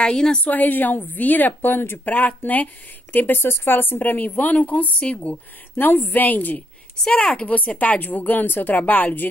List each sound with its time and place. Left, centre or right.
0.0 s a woman's voice: centre
0.4 s speech: left
7.0 s a woman's voice: centre
7.4 s speech: left